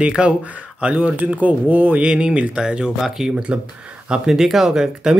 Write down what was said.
देखा हूँ अल्लू अर्जुन को वो ये नहीं मिलता है जो बाकी, मतलब आपने देखा होगा।